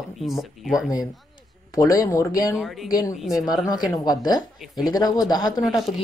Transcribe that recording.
මේ පොළොවේ මෘගයන්ගෙන් මේ මරනවා කියන්නේ මොකද්ද? එළිදරව්ව 13ට අපි.